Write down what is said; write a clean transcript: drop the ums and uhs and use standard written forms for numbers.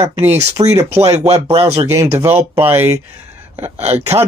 Japanese free-to-play web browser game developed by